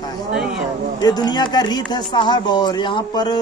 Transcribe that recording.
है। ये दुनिया का रीत है साहब। और यहाँ पर।